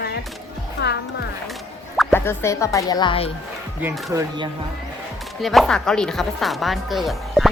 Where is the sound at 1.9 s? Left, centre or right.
Centre.